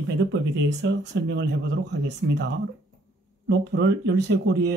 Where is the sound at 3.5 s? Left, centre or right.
Right.